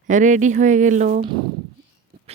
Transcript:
Ready হয়ে গেল।